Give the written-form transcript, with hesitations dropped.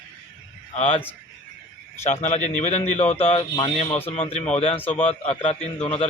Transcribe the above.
आज शासनाला जे निवेदन दिलं होतं माननीय महसूल मंत्री महोदयांसोबत 11/3/2000.